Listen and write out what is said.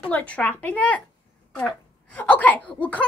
People are trapping it, but okay, we'll come.